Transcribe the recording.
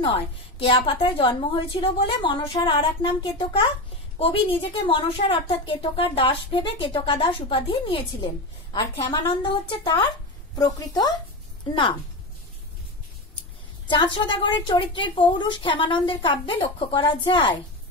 নয়। কেয়া পাতায় জন্ম হয়েছিল বলে মনসার আর এক নাম কেতকা। কবি নিজেকে মনসার অর্থাৎ কেতকার দাস ভেবে কেতকা দাস উপাধি নিয়েছিলেন। আর ক্ষেমানন্দ হচ্ছে তার প্রকৃত নাম। চাঁদ সদাগরের চরিত্রের পৌরুষ ক্ষেমানন্দের কাব্যে লক্ষ্য করা যায়।